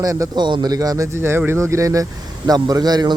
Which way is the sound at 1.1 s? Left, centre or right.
Right.